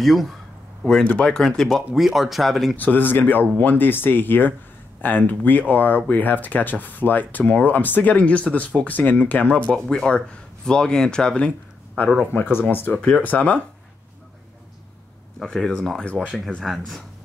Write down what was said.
We're in Dubai currently, but we are traveling. So this is gonna be our 1 day stay here, and we have to catch a flight tomorrow. I'm still getting used to this focusing and new camera, but we are vlogging and traveling. I don't know if my cousin wants to appear. Osama? Okay, he does not. He's washing his hands.